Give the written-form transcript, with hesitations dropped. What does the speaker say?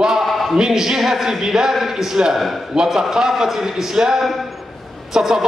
ومن جهة بلاد الإسلام وثقافة الإسلام.